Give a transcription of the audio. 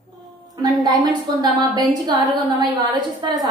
మనం డైమండ్స్ కొందామా, Benz car కొందామా, ఇవి ఆలోచిస్తారా?